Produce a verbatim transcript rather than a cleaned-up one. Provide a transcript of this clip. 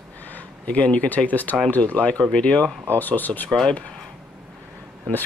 Again, you can take this time to like our video, also subscribe. And this